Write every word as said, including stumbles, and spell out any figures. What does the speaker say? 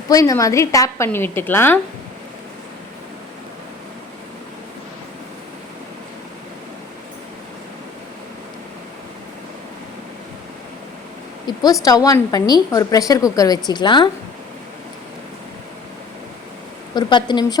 இப்போ இந்த மாதிரி டேப் பண்ணி விட்டுக்கலாம். இப்போது ஸ்டவ் ஆன் பண்ணி ஒரு ப்ரெஷர் குக்கர் வச்சுக்கலாம். ஒரு பத்து நிமிஷம்.